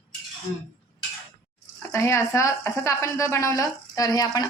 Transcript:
आता हे असंच आपण जर बनवलं तर हे आपण.